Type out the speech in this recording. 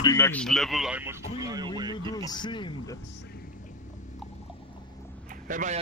The next level, I must fly away. Sing.